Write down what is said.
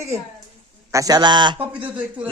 कशाला? पप्पी देतो एक तुला.